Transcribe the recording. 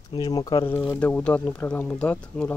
Nici măcar de udat nu prea l-am udat, nu l-am.